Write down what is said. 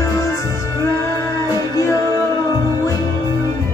Spread your wings.